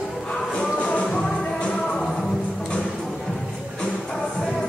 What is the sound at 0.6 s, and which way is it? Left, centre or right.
Music, centre.